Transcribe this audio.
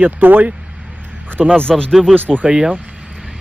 Є той, хто нас завжди вислухає.